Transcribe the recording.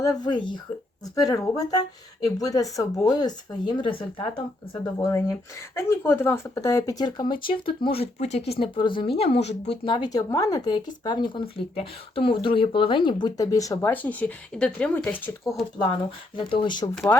Але ви їх переробите і буде з собою своїм результатом задоволені. На дні колоди вам випадає п'ятірка мечів, тут можуть бути якісь непорозуміння, можуть бути навіть обмани та якісь певні конфлікти. Тому в другій половині будьте більш обачніші і дотримуйтесь чіткого плану для того, щоб